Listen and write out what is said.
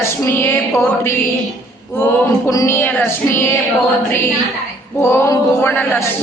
லட்சுமியே போற்றி. ஓம் புண்ணிய லட்சுமியே போற்றி. ஓம் புவன லட்சுமி.